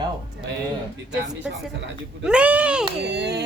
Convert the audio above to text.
ไปติดตามที่ช่องสรายุทธพุทธ นี่